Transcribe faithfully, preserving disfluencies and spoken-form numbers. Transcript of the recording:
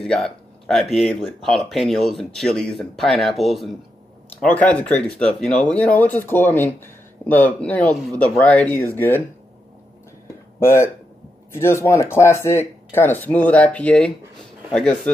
He's got I P As with jalapenos and chilies and pineapples and all kinds of crazy stuff, you know, you know, which is cool. I mean, the, you know, the variety is good. But if you just want a classic kind of smooth I P A, I guess this